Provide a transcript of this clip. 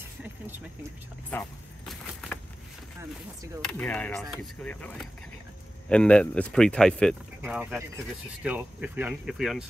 I pinched my finger twice. Oh. It has to go. Yeah, I know. It needs to go the other way. Okay. And that it's pretty tight fit. Well, that's because this is still, if we